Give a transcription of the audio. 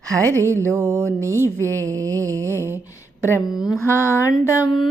హరిలో నీవే బ్రహ్మాండం.